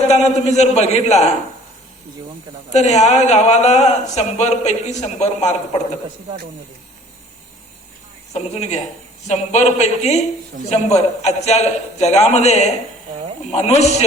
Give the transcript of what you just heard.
करताना तुम्ही जर बघितला तर ह्या गावाला 100 पैकी 100 मार्क पडतात. समजून घ्या, 100 पैकी 100. आजच्या जगामध्ये मनुष्य.